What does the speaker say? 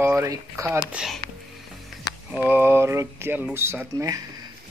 और एक खाद और क्या लूँ साथ में।